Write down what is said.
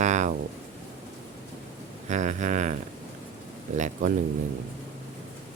55 และก็ 11